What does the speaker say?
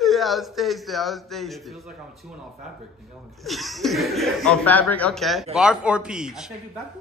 Yeah, I was tasty. I was tasty. It feels like I'm chewing on fabric. You know? On fabric, okay. Barf or peach? I can't do backwards.